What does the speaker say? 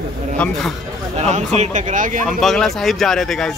हम टकरा गए, हम बंगला साहिब जा रहे थे गाइस।